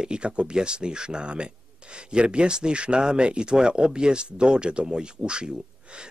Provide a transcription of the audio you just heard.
I kako bjesniš name. Jer bjesniš name i tvoja obijest dođe do mojih ušiju.